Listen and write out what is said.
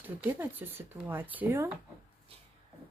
Людина цю ситуацію.